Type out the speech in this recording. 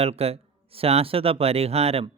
ശാശ്വത പരിഹാരം.